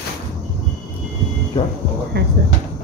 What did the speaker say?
হ্যাঁ স্যার।